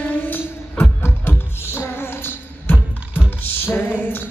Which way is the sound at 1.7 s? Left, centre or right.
Left.